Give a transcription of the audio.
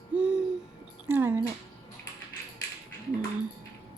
อร่อยไหมลูก